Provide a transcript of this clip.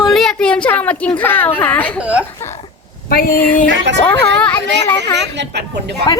เรียกทีมช่างมากินข้าวค่ะ ไป โอ้โห อันนี้อะไรคะ เงินปันผลเดี๋ยวบอก